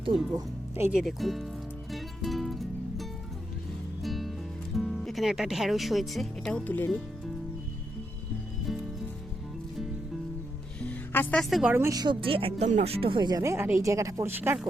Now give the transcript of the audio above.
তুলবো। এই যে দেখুন, এখানে একটা ঢ্যাঁড়স হয়েছে, এটাও তুলে নিই। আস্তে আস্তে গরমের সবজি একদম নষ্ট হয়ে যাবে। আর এই জায়গাটা পরিষ্কার।